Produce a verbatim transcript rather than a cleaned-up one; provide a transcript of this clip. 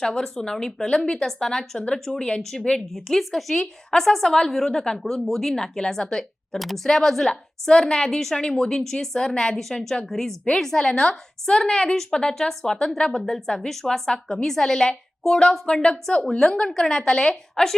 वर सुनावणी प्रलंबित असताना चंद्रचूड यांची भेट घेतलीच कशी, असा सवाल विरोधकांकडून मोदींना केला जातोय. तर दुसऱ्या बाजूला सरन्यायाधीश आणि मोदींची सरन्यायाधीशांच्या घरीच भेट झाल्यानं सरन्यायाधीश पदाच्या स्वातंत्र्याबद्दलचा विश्वास हा कमी झालेला आहे, कोड ऑफ कंडक्टचं उल्लंघन करण्यात आलंय अशी.